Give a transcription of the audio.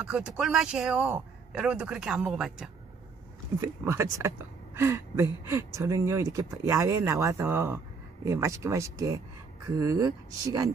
그것도 꿀맛이에요. 여러분도 그렇게 안 먹어봤죠? 네, 맞아요. 네, 저는요 이렇게 야외 나와서 예, 맛있게 맛있게 그 시간.